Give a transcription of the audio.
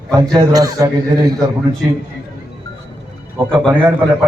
పంచాయతీరాజ్ శాఖ ఇంజనీరింగ్ తరపు నుంచి ఒక్క బనగానపల్లె.